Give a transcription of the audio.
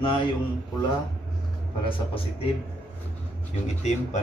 Na yung pula para sa positive, yung itim para